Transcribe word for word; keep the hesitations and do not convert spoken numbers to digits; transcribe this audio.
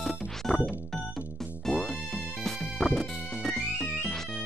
(no speech)